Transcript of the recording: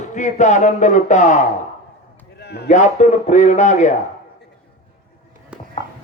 कुस्तीचा आनंद लुटा, यातून प्रेरणा घ्या.